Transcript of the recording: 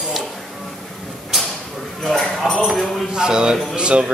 Silver.